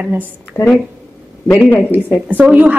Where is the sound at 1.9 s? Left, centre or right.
Right.